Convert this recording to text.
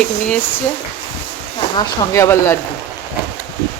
নিয়ে এসছে, আর সঙ্গে আবার লাড্ডু।